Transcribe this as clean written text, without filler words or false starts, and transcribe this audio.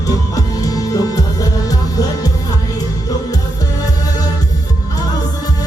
ไป ลงเราเติมลำเพลินอยู่ไห้ลงเราเติม เอาเสื